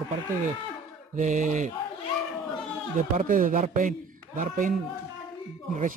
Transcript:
Parte de Dark Pain. Dark Pain.